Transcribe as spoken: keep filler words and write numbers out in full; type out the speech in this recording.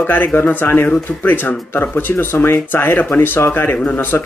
सहकार्य गर्न चाहनेहरू थुप्रै छन्, तर पछिल्लो समय चाहेर पनि सहकार्य हुन नसके।